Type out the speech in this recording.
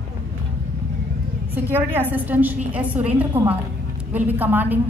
Security Assistant Shri S. Surendra Kumar will be commanding.